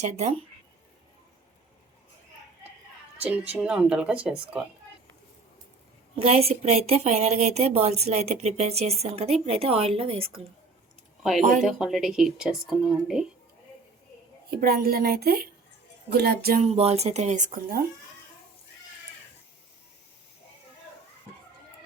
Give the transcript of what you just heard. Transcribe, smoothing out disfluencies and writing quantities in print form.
చేద్దాం. చిన్న చిన్న ఉండలుగా చేసుకోవాలి. గైస్, ఇప్పుడైతే ఫైనల్గా అయితే బాల్స్లో అయితే ప్రిపేర్ చేస్తాం కదా, ఇప్పుడైతే ఆయిల్లో వేసుకుందాం. ఆయిల్ అయితే ఆల్రెడీ హీట్ చేసుకున్నామండి. ఇప్పుడు అందులోనైతే గులాబ్ జామ్ బాల్స్ అయితే వేసుకుందాం.